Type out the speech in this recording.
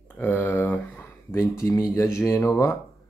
Ventimiglia Genova.